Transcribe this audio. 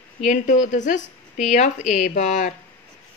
into this is P of A bar.